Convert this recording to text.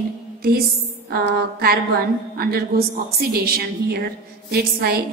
This carbon undergoes oxidation here. That's why.